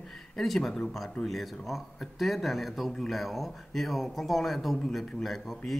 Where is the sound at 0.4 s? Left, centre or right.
Centre.